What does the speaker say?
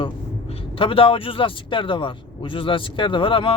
Tabi daha ucuz lastikler de var. Ucuz lastikler de var ama.